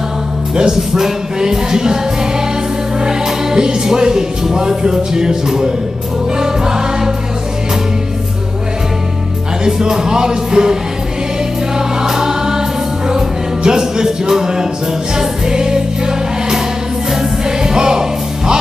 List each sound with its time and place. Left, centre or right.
0.6 s music: centre
3.0 s music: centre
9.7 s music: centre
12.0 s choir: centre
13.1 s music: right
17.6 s music: right